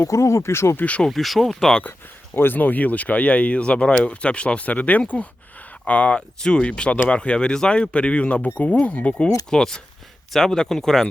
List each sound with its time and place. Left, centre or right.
0.0 s speech: left
0.8 s speech: left
1.0 s speech: centre
1.9 s speech: left
9.5 s speech: centre